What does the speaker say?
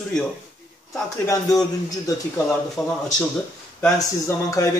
Sürüyor. Takriben 4. dakikalarda falan açıldı. Ben siz zaman kaybetmeyin.